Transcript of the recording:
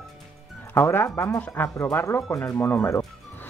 Ahora vamos a probarlo con el monómero.